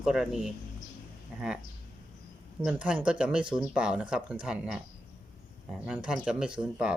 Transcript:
กรณี นะฮะ เงินท่านก็จะไม่สูญเปล่านะครับท่านนะ เงินท่านจะไม่สูญเปล่า